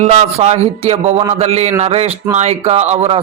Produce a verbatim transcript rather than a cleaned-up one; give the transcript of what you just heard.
ಜಿಲ್ಲಾ ಸಾಹಿತ್ಯ ಭವನದಲ್ಲಿ ನರೇಶ್ ನಾಯ್ಕ ಅವರ.